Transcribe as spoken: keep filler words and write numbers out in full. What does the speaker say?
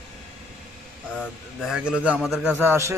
দেখা গেল যে আমাদের কাছে আসে।